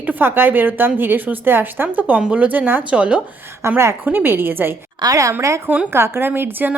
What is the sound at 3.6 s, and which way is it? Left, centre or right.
Speech, right.